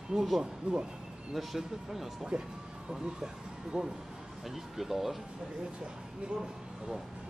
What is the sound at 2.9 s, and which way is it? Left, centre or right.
Speech, centre.